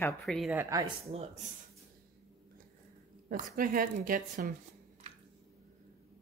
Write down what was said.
How pretty that ice looks. Let's go ahead and get some.